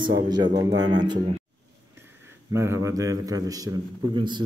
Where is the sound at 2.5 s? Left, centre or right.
Centre.